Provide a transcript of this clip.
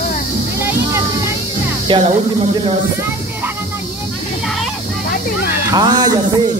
Y a la última, ¿quién le va a hacer? Ah, ya sé.